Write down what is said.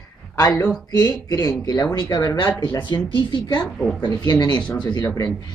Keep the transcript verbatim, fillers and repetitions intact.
A los que creen que la única verdad es la científica, o que defienden eso, no sé si lo creen.